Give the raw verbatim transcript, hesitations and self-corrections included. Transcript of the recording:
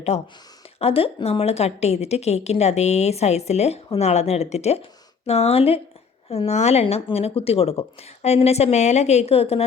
കേട്ടോ. അത് നമ്മൾ കട്ട് ചെയ്തിട്ട് കേക്കിന്റെ അതേ സൈസിൽ ഒന്ന് അളന്നെടുത്തിട്ട് നാല് നാലെണ്ണം ഇങ്ങനെ കുത്തി കൊടുക്കും. അതെന്തിനാ വെച്ചാൽ മേലെ കേക്ക് വെക്കുന്ന.